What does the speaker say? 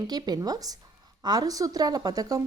పెన్వర్క్స్ ఆరు సూత్రాల పథకం.